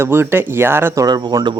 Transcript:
வீட்டை யாரை தொடர்பு கொண்டு